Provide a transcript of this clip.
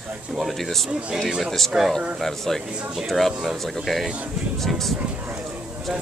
You want to do this movie with this girl?" And I was like, looked her up, and I was like, okay, seems